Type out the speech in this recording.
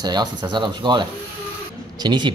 Jaz sem se zdajle vžgale. Če nisi.